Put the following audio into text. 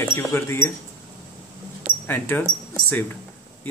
Active कर दी है, enter, saved.